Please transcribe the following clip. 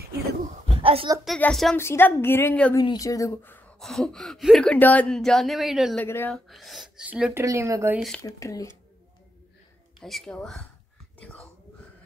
ये देखो, ऐसा लगता है जैसे हम सीधा गिरेंगे अभी नीचे। देखो मेरे को डर, जाने में ही डर लग रहा है लिटरली। मैं guys literally, guys क्या हुआ देखो।